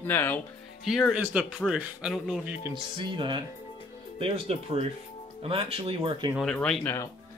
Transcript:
Now, here is the proof. I don't know if you can see that. There's the proof. I'm actually working on it right now.